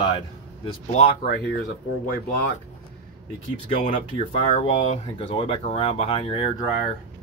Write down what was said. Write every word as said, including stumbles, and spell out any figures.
This block right here is a four-way block. It keeps going up to your firewall and goes all the way back around behind your air dryer.